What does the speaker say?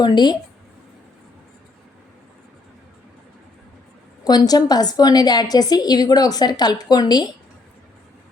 కొంచెం పసుపు అనేది యాడ్ చేసి ఇవి కూడా ఒకసారి కలుపుకోండి.